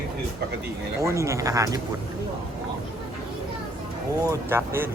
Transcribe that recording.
คือปกติไง โอ้นี่ไงอาหารญี่ปุ่น โอ้จัดเล่น